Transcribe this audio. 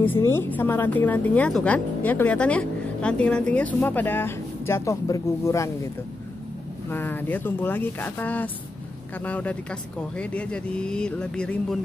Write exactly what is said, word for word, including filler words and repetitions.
Sini sama ranting-rantingnya tuh kan, ya kelihatan ya, ranting-rantingnya semua pada jatuh berguguran gitu. Nah, dia tumbuh lagi ke atas karena udah dikasih kohe, dia jadi lebih rimbun.